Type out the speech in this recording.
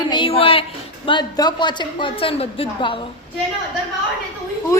નહીં હોય, બધો પોચે પોચે ને બધું જ ભાવો. જેને વધારે ભાવે ને તો.